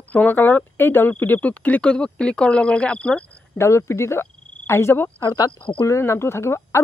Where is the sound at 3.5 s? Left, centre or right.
Left.